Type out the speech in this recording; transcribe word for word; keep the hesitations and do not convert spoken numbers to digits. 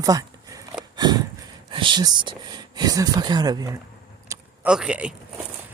Fine. Let's just get the fuck out of here. Okay.